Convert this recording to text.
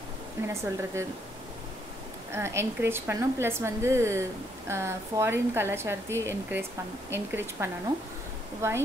என்ன சொல்கிறது, என்கரேஜ் பண்ணணும். ப்ளஸ் வந்து ஃபாரின் கலாச்சாரத்தையும் என்கரேஜ் பண்ணணும். வை?